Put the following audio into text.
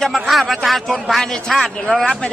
จะมาฆ่าประชาชนภายในชาติเนี่ยเรารับไม่